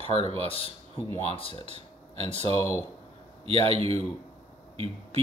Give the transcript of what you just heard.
Part of us who wants it. And so, yeah, you be